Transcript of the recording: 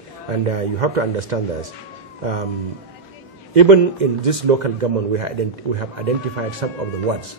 And you have to understand this. Even in this local government, we have identified some of the wards.